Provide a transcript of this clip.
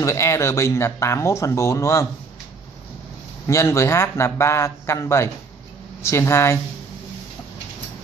Với R bình là 81/4 đúng không? Nhân với H là 3 căn 7 trên 2.